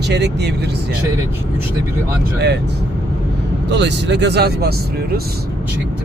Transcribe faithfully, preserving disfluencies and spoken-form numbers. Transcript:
Çeyrek diyebiliriz yani. Çeyrek, üçte biri ancak. Evet. Dolayısıyla gazı az bastırıyoruz. Çektim.